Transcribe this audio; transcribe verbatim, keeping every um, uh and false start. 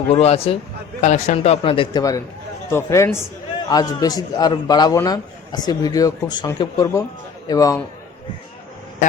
গরু আছে, কালেকশানটাও আপনারা দেখতে পারেন। তো ফ্রেন্ডস, আজ বেশি আর বাড়াবো না, আজকে ভিডিও খুব সংক্ষেপ করব এবং।